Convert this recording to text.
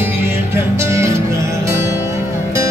Inginkan cinta.